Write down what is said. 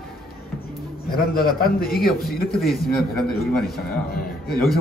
베란다가 딴 데 이게 없이 이렇게 돼 있으면 베란다 여기만 있잖아요. 네. 여기서.